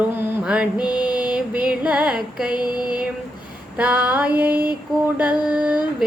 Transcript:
மணி விளக்கை தாயை குடல்.